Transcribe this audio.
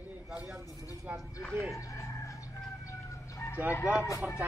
Ini kalian diberikan ide. Jaga kepercayaan.